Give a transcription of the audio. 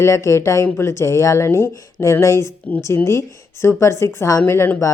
కేటాయింపులు చేయాలని నిర్ణయించింది. సూపర్ 6 హామీలను.